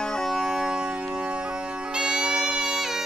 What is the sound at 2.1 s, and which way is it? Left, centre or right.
Music, centre.